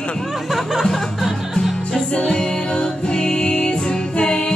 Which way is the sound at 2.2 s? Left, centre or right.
Centre.